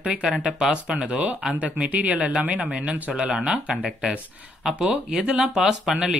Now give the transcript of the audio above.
Electric கரண்ட்டை pass பண்ணுதோ அந்த மெட்டீரியல் எல்லாமே நம்ம என்னன்னு சொல்லலாம்னா கண்டக்டர்ஸ். அப்போ எதெல்லாம் பாஸ் பண்ணல?